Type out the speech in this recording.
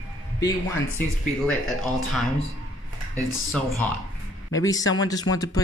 B1 seems to be lit at all times. It's so hot. Maybe someone just wanted to put